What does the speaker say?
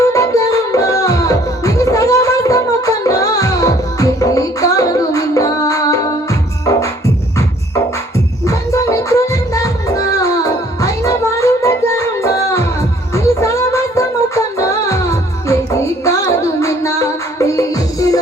దగ్గరున్నా నీ సహవాసము కన్నా ఏది కాదు మిన్నా. బంధుమిత్రులెందరున్నా అయిన వారు దగ్గరున్నా నీ సహవాసము కన్నా ఏది కాదు మిన్నా. నీ ఇంటిలో.